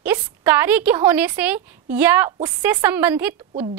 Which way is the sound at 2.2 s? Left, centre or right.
Centre.